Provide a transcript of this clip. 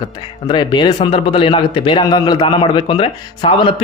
ಅಂದರೆ ಬೇರೆ ಸಂದರ್ಭದಲ್ಲಿ ಏನಾಗುತ್ತೆ, ಬೇರೆ ಅಂಗಾಂಗಗಳು ದಾನ ಮಾಡಬೇಕು ಅಂದರೆ ಸಾವನ್ನಪ್ಪಿ.